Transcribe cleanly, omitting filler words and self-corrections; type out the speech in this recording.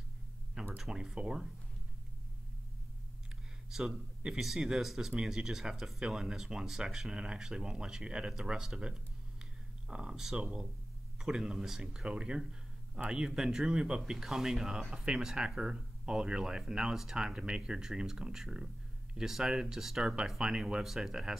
Number 24. So if you see this, this means you just have to fill in this one section and it actually won't let you edit the rest of it. So we'll put in the missing code here. You've been dreaming about becoming a famous hacker all of your life, and now it's time to make your dreams come true. You decided to start by finding a website that has